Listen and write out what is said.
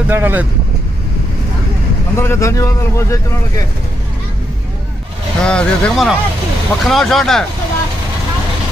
తేడా లేదు. అందరికీ ధన్యవాదాలు బస్సు ఎక్కిన వాళ్ళకి. దిగమనం ఒక్క నిమిషం.